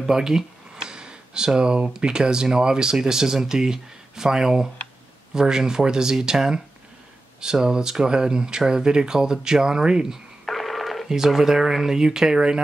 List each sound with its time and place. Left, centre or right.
0.0 s a sound: centre
1.6 s speech: right
7.6 s speech: centre
10.4 s telephone: centre
11.1 s speech: centre